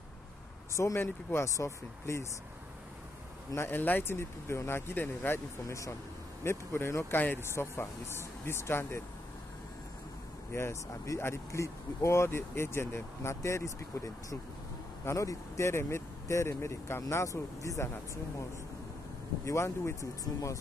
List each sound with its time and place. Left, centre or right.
0.9 s speech: left
3.5 s speech: left
5.7 s speech: left
10.5 s speech: left
17.1 s speech: left
19.4 s speech: left